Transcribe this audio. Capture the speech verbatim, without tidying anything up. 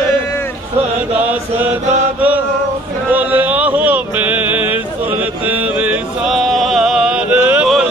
सदा सदा बोलिया हो मैं सुरत विसार।